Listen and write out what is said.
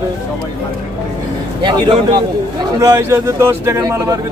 একই রকম। আমরা এসে 10 টাকার মাল বার।